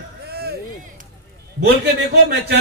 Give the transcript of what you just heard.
बोल के देखो, मैं।